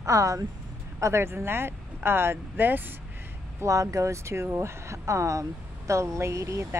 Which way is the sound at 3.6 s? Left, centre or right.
Right.